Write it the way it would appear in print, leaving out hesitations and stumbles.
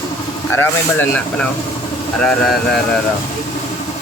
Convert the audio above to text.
Ara, may balana pa na, oh. Ara, ara, ara, ara, ara.